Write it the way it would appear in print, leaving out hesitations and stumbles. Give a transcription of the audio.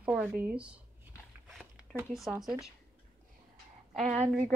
4 of these turkey sausage. And we